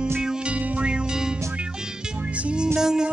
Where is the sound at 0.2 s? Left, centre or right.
Centre.